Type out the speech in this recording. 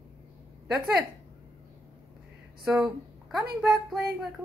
That's it. So coming back playing like a